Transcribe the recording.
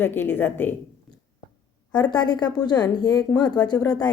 केली जाते. हरतालिका पूजन हे एक महत्त्वाचे व्रत आहे.